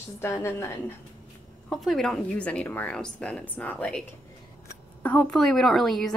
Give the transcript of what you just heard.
Is done, and then hopefully we don't use any tomorrow, so then it's not like, hopefully we don't really use